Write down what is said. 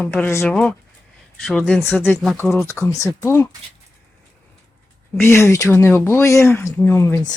Переживав, що один сидить на короткому цепу. Бігають вони обоє, днем він.